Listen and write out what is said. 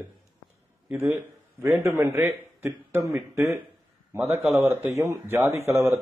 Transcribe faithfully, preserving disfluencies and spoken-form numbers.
இது வேண்டுமென்றே திட்டமிட்டு மத கலவரத்தையும் ஜாதி கலவரத்தையும்.